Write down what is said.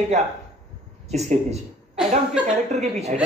क्या? किसके पीछे? एडम के कैरेक्टर के पीछे।